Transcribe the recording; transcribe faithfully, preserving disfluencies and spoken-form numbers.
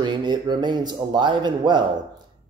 It remains alive and well.